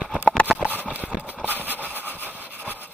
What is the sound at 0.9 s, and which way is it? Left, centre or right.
Horse, right.